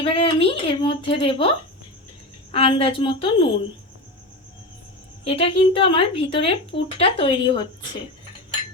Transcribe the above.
এবারে আমি এর মধ্যে দেব আন্দাজ মতো নুন। এটা কিন্তু আমার ভিতরের পুরটা তৈরি হচ্ছে।